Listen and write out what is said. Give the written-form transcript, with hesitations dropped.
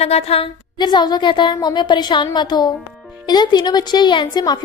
लगा था। इधर जाओ कहता है मम्मी परेशान मत हो। इधर तीनों बच्चे यान से माफी।